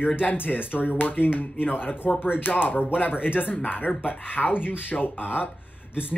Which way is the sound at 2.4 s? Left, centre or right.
Left.